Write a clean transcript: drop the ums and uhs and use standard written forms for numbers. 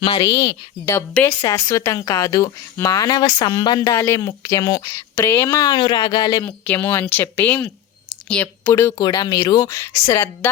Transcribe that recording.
మరి డబ్బే శాశ్వతం కాదు, మానవ సంబంధాలే ముఖ్యము, ప్రేమ అనురాగాలే ముఖ్యము అని చెప్పి ఎప్పుడూ కూడా మీరు శ్రద్ధ.